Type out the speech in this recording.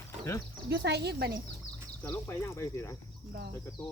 อยู่ไสอีกบัดนี้ จะลงไปย่างไปสินะ บ่ แต่กระโต